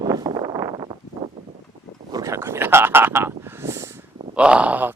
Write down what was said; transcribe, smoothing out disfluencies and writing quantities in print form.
그렇게 할 겁니다. 와.